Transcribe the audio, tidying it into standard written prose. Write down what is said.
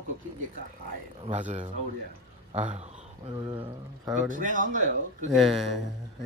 그 이게 하예요. 맞아요. 4월이야. 아유, 4월이. 불행한 거예요. 예.